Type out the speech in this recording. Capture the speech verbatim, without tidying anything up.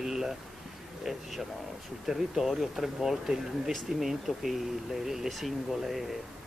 Il, eh, diciamo, sul territorio tre volte l'investimento che le, le singole.